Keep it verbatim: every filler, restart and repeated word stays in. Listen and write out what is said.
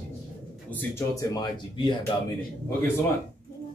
Usichote maji, biyaha dhaamine. Okay, somaan.